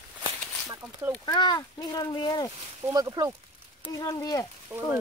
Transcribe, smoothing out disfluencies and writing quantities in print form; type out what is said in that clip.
មកកំភ្លុះ អានេះរនវានេះ ពូមើលកំភ្លុះ នេះរនវា។